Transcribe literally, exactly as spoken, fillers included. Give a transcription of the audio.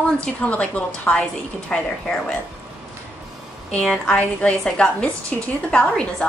Ones do come with like little ties that you can tie their hair with. And I, like I said, got Miss Tutu, the ballerina's.